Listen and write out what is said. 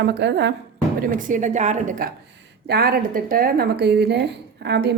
നമുക്ക് ഒരു മിക്സിയുടെ ജാറെടുക്കാം. ജാറെടുത്തിട്ട് നമുക്ക് ഇതിനെ ആദ്യം.